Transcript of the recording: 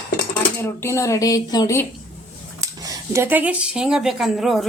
ಹಾಗೆ ರೊಟ್ಟಿನೂ ರೆಡಿ ಐತೆ ನೋಡಿ. ಜೊತೆಗೆ ಶೇಂಗಾ ಬೇಕಂದರು ಅವರು.